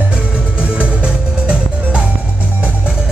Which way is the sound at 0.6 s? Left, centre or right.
Right.